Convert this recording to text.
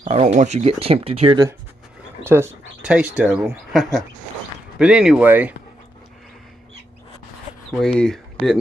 I don't want you to get tempted here to taste of them. But anyway, we didn't.